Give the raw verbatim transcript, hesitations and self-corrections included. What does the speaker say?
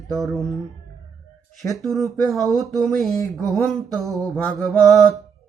তরুণ। সেতুরূপে হও তুমি গ্রহন্ত ভাগবত।